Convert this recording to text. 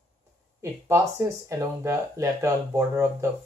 It passes along the lateral border of the